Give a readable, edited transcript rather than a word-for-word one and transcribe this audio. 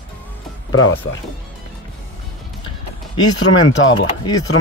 Prava stvar. Instrument tabla.